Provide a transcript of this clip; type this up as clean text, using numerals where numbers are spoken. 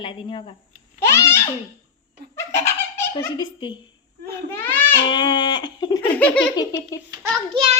तिने हो का कशी दिसते?